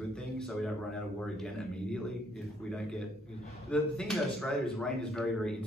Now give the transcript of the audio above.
Good thing, so we don't run out of water again immediately if we don't get. The thing about Australia is rain is very, very